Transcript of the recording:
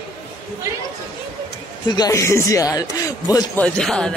तो गाइस यार बहुत मजा आ रहा है।